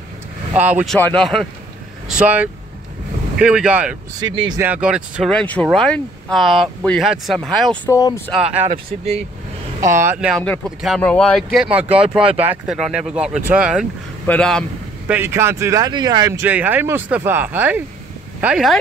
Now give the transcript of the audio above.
Which I know. So here we go. Sydney's now got its torrential rain. We had some hailstorms out of Sydney. Now I'm going to put the camera away, get my GoPro back that I never got returned. But bet you can't do that in your AMG. Hey, Mustafa. Hey? Hey, hey.